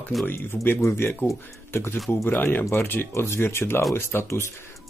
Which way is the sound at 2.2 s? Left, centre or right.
Left.